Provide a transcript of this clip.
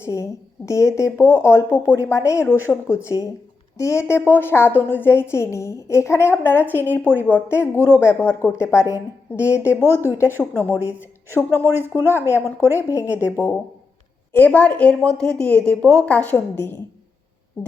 দিয়ে দেব অল্প পরিমাণে রসুন কুচি। দিয়ে দেব স্বাদ অনুযায়ী চিনি। এখানে আপনারা চিনির পরিবর্তে গুঁড়ো ব্যবহার করতে পারেন। দিয়ে দেব দুইটা শুকনো মরিচ। শুকনো মরিচগুলো আমি এমন করে ভেঙে দেব। এবার এর মধ্যে দিয়ে দেব কাসন্দি।